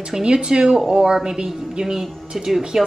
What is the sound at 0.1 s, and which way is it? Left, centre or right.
A woman's voice, right.